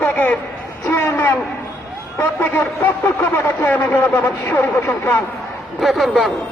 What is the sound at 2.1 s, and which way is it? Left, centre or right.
A man's voice, left.